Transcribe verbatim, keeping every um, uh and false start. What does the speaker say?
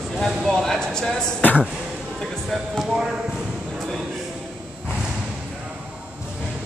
You have the ball at your chest, take a step forward, and release.